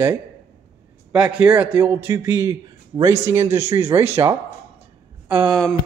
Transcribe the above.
Back here at the old 2P Racing Industries race shop.